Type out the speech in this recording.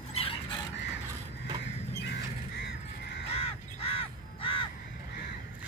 (no speech)